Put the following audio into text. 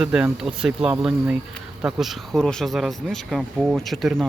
Президент, оцей плавлений, також хороша зараз знижка по 14.